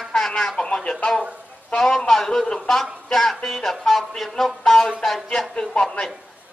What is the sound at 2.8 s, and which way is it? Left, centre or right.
Music, centre.